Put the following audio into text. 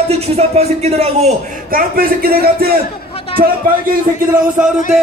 같은 주사파 새끼들하고 깡패 새끼들 같은 저런 빨갱이 새끼들하고 싸우는데.